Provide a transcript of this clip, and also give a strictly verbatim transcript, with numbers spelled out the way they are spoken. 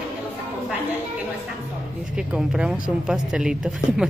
Que los acompaña y que no están solos. Y es que compramos un pastelito.